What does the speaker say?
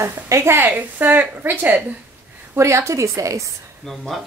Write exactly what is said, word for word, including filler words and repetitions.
Okay, so Richard, what are you up to these days? Not much.